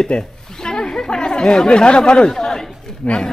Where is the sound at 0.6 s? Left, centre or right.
Left.